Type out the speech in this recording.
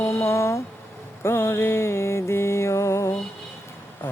ক্ষমা করে দিও।